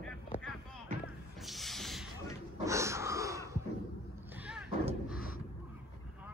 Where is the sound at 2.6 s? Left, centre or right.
Centre.